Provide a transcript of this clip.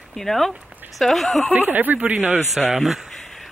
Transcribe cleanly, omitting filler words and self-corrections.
You know? So I think everybody knows Sam.